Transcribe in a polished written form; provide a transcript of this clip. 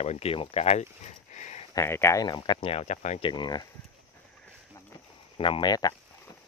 Bên kia một cái, hai cái nằm cách nhau chắc khoảng chừng 5 mét ạ.